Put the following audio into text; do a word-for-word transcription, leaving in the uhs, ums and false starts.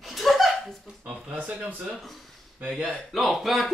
On reprend ça comme ça. Mais gars, Là, on reprend.